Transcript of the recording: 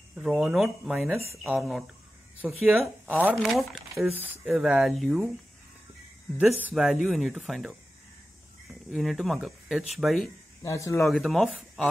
Rho naught minus R naught. So here R naught is a value. This value you need to find out. You need to mark up h by natural logarithm of R.